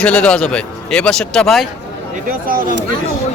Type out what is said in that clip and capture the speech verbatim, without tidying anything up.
হলে দেওয়া যাবে। এ পাশেরটা ভাই? এটাও চাওয়া দাম তিরিশ।